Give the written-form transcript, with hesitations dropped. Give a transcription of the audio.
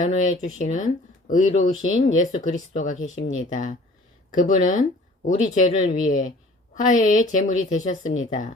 변호해 주시는 의로우신 예수 그리스도가 계십니다. 그분은 우리 죄를 위해 화해의 제물이 되셨습니다.